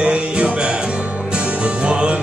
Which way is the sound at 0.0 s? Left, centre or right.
Right.